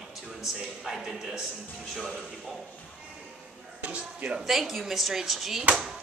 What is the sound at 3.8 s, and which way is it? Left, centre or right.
Speech, right.